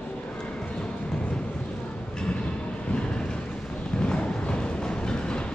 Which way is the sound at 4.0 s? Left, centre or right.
Left.